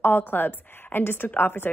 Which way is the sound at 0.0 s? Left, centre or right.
Left.